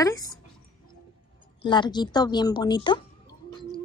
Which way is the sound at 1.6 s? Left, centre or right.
Centre.